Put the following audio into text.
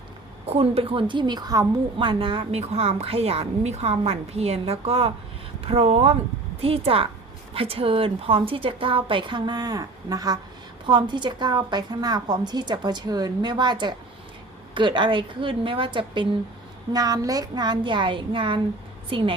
คุณเป็นคนที่มีความมุมานะ มีความขยัน มีความหมั่นเพียร แล้วก็พร้อมที่จะเผชิญ พร้อมที่จะก้าวไปข้างหน้านะคะ พร้อมที่จะก้าวไปข้างหน้า พร้อมที่จะเผชิญ ไม่ว่าจะ เกิดอะไรขึ้น ไม่ว่าจะเป็นงานเล็กงานใหญ่งานสิ่งไหน